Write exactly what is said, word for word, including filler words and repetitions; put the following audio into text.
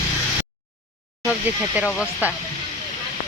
সবজি ক্ষেতের অবস্থা।